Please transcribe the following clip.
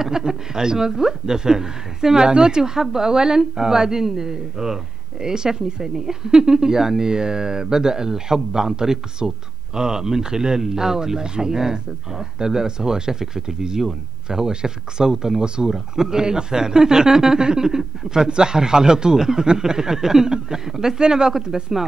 أيوه مش مظبوط؟ ده فعلا. سمع صوتي وحبه اولا، وبعدين شافني ثانيا. يعني بدأ الحب عن طريق الصوت. من خلال التلفزيون. والله حقيقة يا أستاذ صلاح. طب لا، بس هو شافك في التلفزيون، فهو شافك صوتا وصورة. جايز. فعلا. فاتسحر على طول. بس أنا بقى كنت بسمعه.